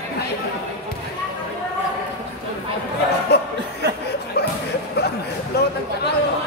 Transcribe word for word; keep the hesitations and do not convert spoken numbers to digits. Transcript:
លោទាំង